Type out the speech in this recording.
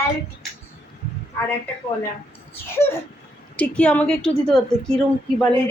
আর একটা কলা। টিক্কি আমাকে একটু দিতে পারতে, কিরম কি বানিয়ে।